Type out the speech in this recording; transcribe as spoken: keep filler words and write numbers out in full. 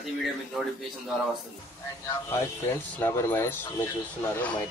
ఈ వీడియో మీకు నోటిఫికేషన్ ద్వారా వస్తుంది. హాయ్ ఫ్రెండ్స్, నా పేరు మహేష్, మీరు చూస్తున్నారు మై.